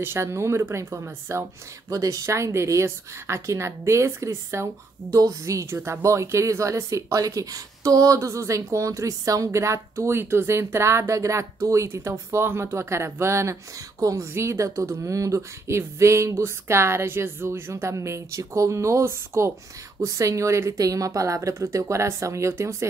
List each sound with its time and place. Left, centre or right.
0.0 s speech: right
1.9 s speech: right